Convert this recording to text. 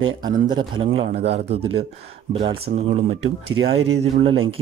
അനന്തരഫലങ്ങളാണ് യഥാർത്ഥത്തിൽ ബലാത്സംഗങ്ങളും മറ്റും. ശരിയായ രീതിയിലുള്ള ലൈംഗിക